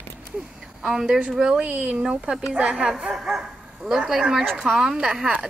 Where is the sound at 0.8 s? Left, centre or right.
Centre.